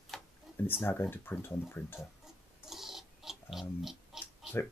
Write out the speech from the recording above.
And it's now going to print on the printer. So.